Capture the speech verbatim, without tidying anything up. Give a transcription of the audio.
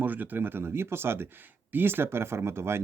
Можуть отримати нові посади після переформатування.